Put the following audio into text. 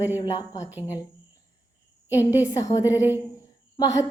വരെയുള്ള വാക്യങ്ങൾ. എന്റെ സഹോദരരെ,